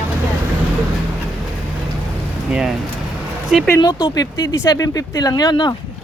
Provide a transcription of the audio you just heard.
Yan. Sipin mo 250, di 750 lang yon, no?